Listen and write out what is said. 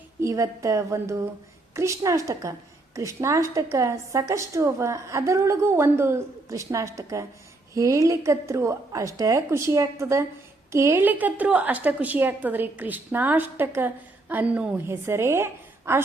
ಇವತ್ತು ಒಂದು ಕೃಷ್ಣಾಷ್ಟಕ ಸಾಕಷ್ಟು ಅವ, ಅದರೊಳಗೂ ಒಂದು ಕೃಷ್ಣಾಷ್ಟಕ ಹೇಳಲಿಕ್ಕತ್ರು ಅಷ್ಟೇ ಖುಷಿ ಆಗ್ತದ, ಕೇಳಲಿಕ್ಕತ್ರು ಅಷ್ಟ ಖುಷಿ ಆಗ್ತದ್ರಿ. ಕೃಷ್ಣಾಷ್ಟಕ ಅನ್ನೋ ಹೆಸರೇ.